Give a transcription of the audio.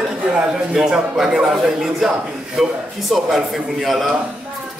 Ki gen lajan imedya. Non, pa gen lajan imedya. Donk, kisa w pral fè kounye a la?